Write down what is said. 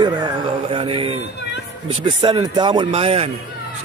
يعني مش بالسهل التعامل معاه يعني.